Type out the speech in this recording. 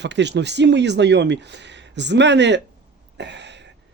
Фактично всі мої знайомі. З мене.